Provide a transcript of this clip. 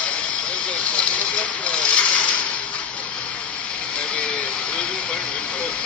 Maybe we will find.